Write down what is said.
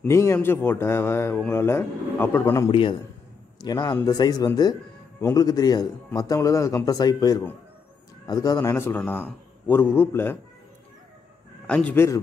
நீங்கள் அனுப்பிச்ச ஃபோட்டோவை உங்களால் அப்லோட் பண்ண முடியாது. ஏன்னா அந்த சைஸ் வந்து உங்களுக்கு தெரியாது, மற்றவங்களுக்கு தான் அது கம்ப்ரஸ் ஆகி போயிருக்கும். அதுக்காக தான் நான் என்ன சொல்கிறேன்னா, ஒரு குரூப்பில் 5 பேர்.